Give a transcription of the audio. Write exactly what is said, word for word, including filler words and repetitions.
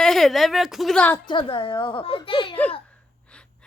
레벨 구 나왔잖아요. 맞아요.